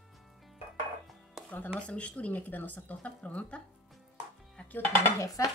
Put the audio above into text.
Pronto, a nossa misturinha aqui da nossa torta pronta. Aqui eu tenho um refratário.